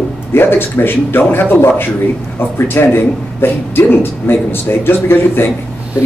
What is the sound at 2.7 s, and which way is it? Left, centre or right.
Speech, left.